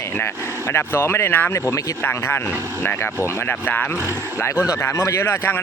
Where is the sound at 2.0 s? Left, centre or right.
Left.